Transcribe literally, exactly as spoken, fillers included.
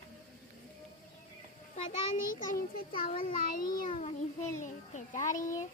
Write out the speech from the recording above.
पता नहीं कहीं से चावल ला रही है और वहीं से लेके जा रही है।